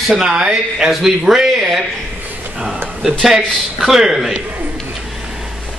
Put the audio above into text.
Tonight, as we've read the text clearly.